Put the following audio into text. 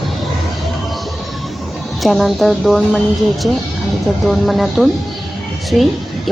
त्यानंतर 2 मणी घ्यायचे आणि त्या 2 मण्यातून सुई.